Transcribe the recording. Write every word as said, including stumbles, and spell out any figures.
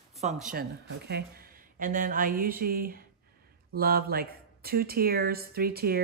function, okay? And then I usually love like two tiers, three tiers.